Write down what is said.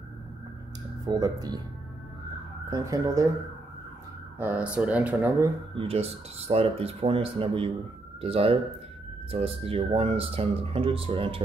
Fold up the crank handle there. So to enter a number, you just slide up these pointers, the number you desire. So this is your ones, tens, and hundreds. So to enter